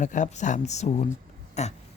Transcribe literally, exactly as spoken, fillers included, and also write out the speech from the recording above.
นะครับสามศูนย์อ่ะ